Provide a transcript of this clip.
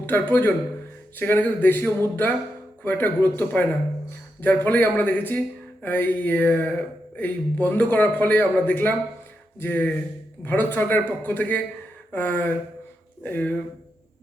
মুদ্রার প্রয়োজন, সেখানে কিন্তু দেশীয় মুদ্রা খুব একটা গুরুত্ব পায় না। যার ফলেই আমরা দেখেছি এই এই বন্ধ করার ফলে আমরা দেখলাম যে ভারত সরকারের পক্ষ থেকে।